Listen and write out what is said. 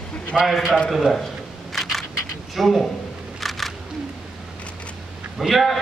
Має стати легше. Чому? Бо я